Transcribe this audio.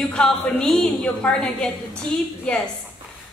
You call for knee and your partner get the teep, yes.